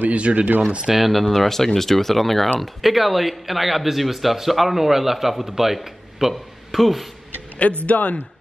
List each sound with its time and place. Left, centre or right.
0.1 s speech: right
0.8 s speech: centre
7.8 s a man's voice: left